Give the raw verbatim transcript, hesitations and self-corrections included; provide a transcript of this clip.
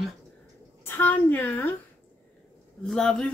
Tanya, lovely.